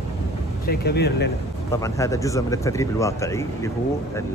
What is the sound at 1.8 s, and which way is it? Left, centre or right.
Speech, centre.